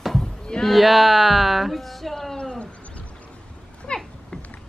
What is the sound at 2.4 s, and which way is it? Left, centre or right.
Bird, left.